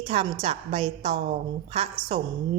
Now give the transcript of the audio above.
ทำจากใบตองผสม